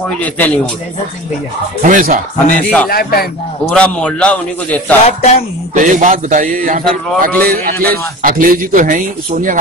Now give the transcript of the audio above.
कोई देते नहीं वोट। हमेशा हमेशा लाइफ टाइम पूरा मोहल्ला उन्हीं को देता है। Life time. तो एक बात बताइए, यहाँ पर अखिलेश जी तो हैं ही, सोनिया।